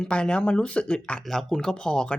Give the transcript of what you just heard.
ไปแล้วมันรู้สึกอึดอัดแล้วคุณก็พอก็